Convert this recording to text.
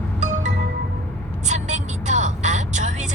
300m 앞 좌회전.